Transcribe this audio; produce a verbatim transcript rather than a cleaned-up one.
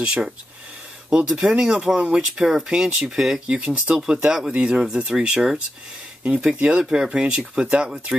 Of shirts. Well, depending upon which pair of pants you pick, you can still put that with either of the three shirts. And you pick the other pair of pants, you can put that with three.